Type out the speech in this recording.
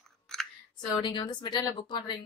So நீங்கள் வந்து ஸ்மிட்டனில் book பண்ணுறீங்கன்னா.